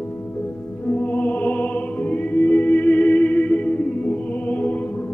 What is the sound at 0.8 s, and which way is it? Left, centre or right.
Music, left.